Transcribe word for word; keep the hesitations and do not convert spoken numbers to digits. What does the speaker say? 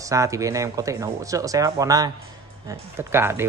Xa thì bên em có thể nó hỗ trợ setup online. Đấy, tất cả đều.